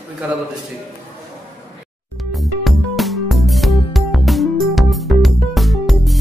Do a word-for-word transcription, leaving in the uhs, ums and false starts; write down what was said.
Vikarabad district.